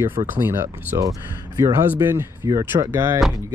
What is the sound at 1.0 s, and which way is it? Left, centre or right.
Speech, right.